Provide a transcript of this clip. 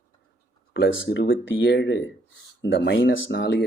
Plus 27, இந்த minus 4.